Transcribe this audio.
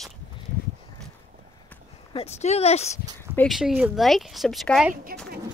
Let's do this. Make sure you like, subscribe.